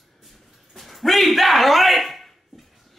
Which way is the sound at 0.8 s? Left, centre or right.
Centre.